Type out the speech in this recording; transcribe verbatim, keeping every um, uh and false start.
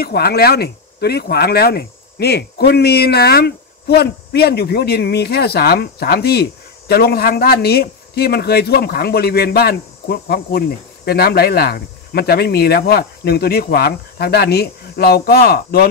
ขวางแล้วนี่ ตัวนี้ขวางแล้วนี่ นี่คุณมีน้ำพ่วนเปี้ยนอยู่ผิวดินมีแค่สามสามที่จะลงทางด้านนี้ที่มันเคยท่วมขังบริเวณบ้านของคุณเนี่ยเป็นน้ำไหลหลากมันจะไม่มีแล้วเพราะหนึ่งตัวนี้ขวางทางด้านนี้เราก็โดน